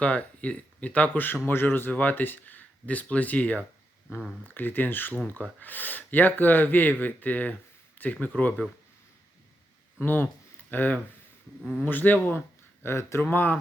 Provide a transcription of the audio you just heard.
І також може розвиватись дисплазія клітин шлунка. Як виявити цих мікробів? Ну, можливо, трьома.